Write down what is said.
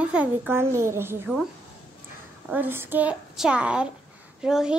फेविकॉल ले रही हूँ और उसके चारों ही।